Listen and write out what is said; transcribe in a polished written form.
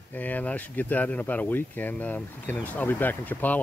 And I should get that in about a week, and I'll be back in Chapala